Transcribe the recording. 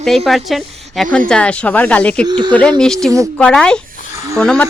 দেখতেই পারছেন এখন সবার গালে একটু করে মিষ্টি মুখ করায় কোনো মতে।